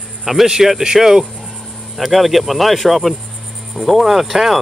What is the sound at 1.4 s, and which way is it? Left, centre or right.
Speech, centre.